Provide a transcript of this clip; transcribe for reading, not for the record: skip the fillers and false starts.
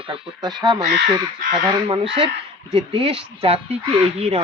প্রত্যাশা মানুষের, সাধারণ মানুষের যে দেশ জাতিকে এগিয়ে নেওয়া।